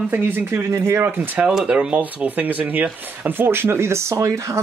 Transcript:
Thing he's including in here. I can tell that there are multiple things in here. Unfortunately, the side has